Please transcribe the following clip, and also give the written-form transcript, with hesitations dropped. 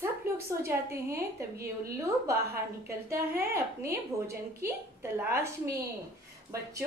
सब लोग सो जाते हैं, तब ये उल्लू बाहर निकलता है अपने भोजन की तलाश में। बच्चों।